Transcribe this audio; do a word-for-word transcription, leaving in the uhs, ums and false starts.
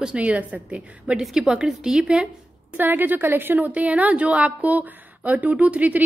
कुछ नहीं रख सकते, बट इसकी पॉकेट्स डीप हैं। इस तरह के जो कलेक्शन होते हैं ना, जो आपको to to three three.